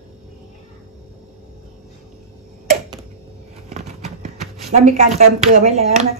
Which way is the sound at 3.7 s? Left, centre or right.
Centre.